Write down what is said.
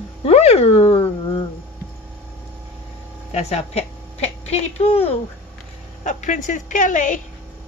That's our pet Penny Pooh, Princess Pele.